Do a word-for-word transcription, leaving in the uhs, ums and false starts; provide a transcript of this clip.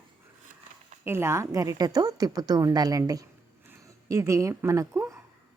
ఇలా గరిటెతో తిప్పుతూ ఉండాలండి. ఇది మనకు.